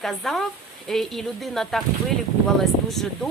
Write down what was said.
Казав, і людина так вилікувалась дуже добре.